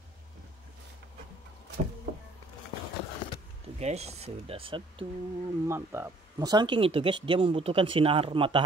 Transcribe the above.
Itu guys, sudah satu, mantap. Musang King itu guys, dia membutuhkan sinar matahari.